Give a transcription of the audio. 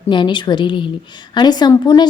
ज्ञानेश्वरी लिहिली आणि संपूर्ण.